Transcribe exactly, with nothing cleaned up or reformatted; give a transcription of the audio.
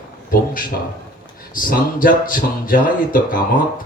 পুংসা সঞ্জাত সঞ্জায়িত Kamat.